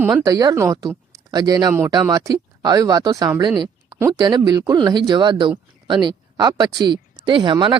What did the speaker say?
મન તૈયાર નહોતું. અજયના મોઢામાંથી આવી વાતો સાંભળીને હું તેને બિલકુલ નહીં જવા દઉં અને આ પછી તે હેમાના.